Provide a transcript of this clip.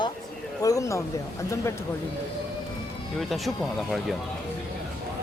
벌금 나온대요. 안전벨트 걸리면. 이거 일단 슈퍼 하나 발견.